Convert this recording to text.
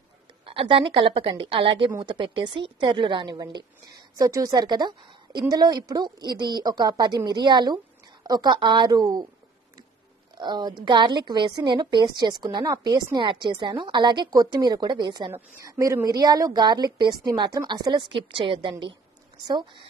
దాన్ని కలపకండి, అలాగే మూత పెట్టేసి తెరలు రానివ్వండి. సో చూసారు కదా, ఇందులో ఇప్పుడు ఇది ఒక 10 మిరియాలు, ఒక 6 గార్లిక్ వేసి నేను పేస్ట్ చేసుకున్నాను. ఆ పేస్ట్ని యాడ్ చేశాను. అలాగే కొత్తిమీర కూడా వేశాను. మీరు మిరియాలు గార్లిక్ పేస్ట్ని మాత్రం అసలు స్కిప్ చేయొద్దండి. సో